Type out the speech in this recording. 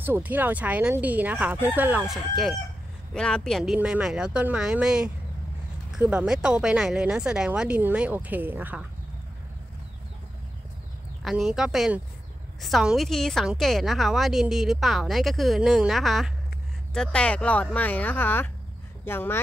สูตรที่เราใช้นั้นดีนะคะ เพื่อนๆลองสังเกต เวลาเปลี่ยนดินใหม่ๆแล้วต้นไม้ไม่ คือแบบไม่โตไปไหนเลยนะแสดงว่าดินไม่โอเคนะคะ อันนี้ก็เป็น 2 วิธีสังเกตนะคะ ว่าดินดีหรือเปล่านั่นก็คือ1นะคะ จะแตกหลอดใหม่นะคะ อย่างไม้